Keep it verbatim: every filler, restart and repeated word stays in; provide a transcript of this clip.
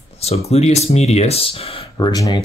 So gluteus medius originates